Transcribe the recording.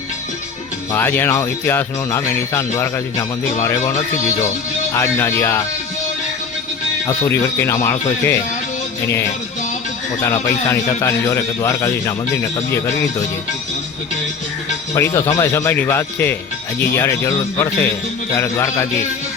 આજ એના ઇતિહાસનું નામે નિશાન દ્વારકાધીશના મંદિરમાં રહેવો નથી દીધો. આજના જે આ અસુરી વૃત્તિના માણસો છે એને પોતાના પૈસાની સત્તાની જોરે કે દ્વારકાધીશના મંદિરને કબજે કરી લીધો છે. પણ એ તો સમય સમયની વાત છે. હજી જ્યારે જરૂરત પડશે ત્યારે દ્વારકાધીશ.